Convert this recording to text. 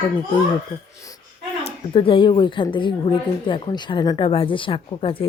নিতেই হতো। তো যাই হোক, ওইখান থেকে ঘুরে কিন্তু এখন 9:30 বাজে, সাক্ষ্য কাছে।